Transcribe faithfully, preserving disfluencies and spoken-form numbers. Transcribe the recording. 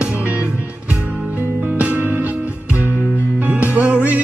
Very.